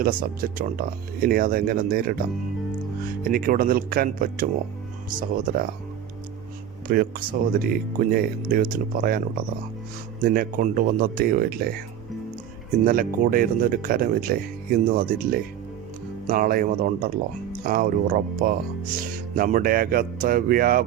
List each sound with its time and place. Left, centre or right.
0.0 s speech: right
3.2 s speech: right
6.8 s speech: right
10.2 s speech: right
12.8 s speech: right